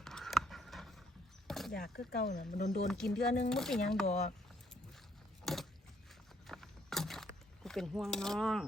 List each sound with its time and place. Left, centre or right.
0.0 s a sound: centre
1.7 s speech: left
2.6 s speech: left
2.8 s speech: centre
4.0 s speech: left
5.5 s a sound: centre